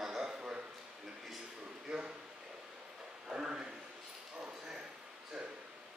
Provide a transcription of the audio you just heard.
My left foot and a piece of food. Heel. Turn. Oh, sit. Sit.